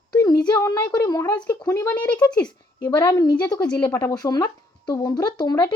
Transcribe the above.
তুই নিজে অন্যায় করে মহারাজকে খুনি বানিয়ে রেখেছিস, এবারে আমি নিজে তোকে জেলে পাঠাবো সোমনাথ। তো বন্ধুরা, তোমরা এটা